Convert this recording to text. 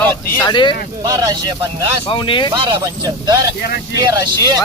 साडे 1250. पावणे. 1275, 1300.